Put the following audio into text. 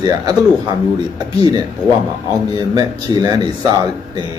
အဲ့ဒါလိုဟာမျိုးတွေအပြည့်နဲ့ဘဝမှာအောင်မြင်မဲ့ခြေလမ်းတွေစတင်။